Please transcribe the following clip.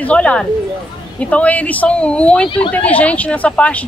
Olharem. Então eles são muito inteligentes nessa parte.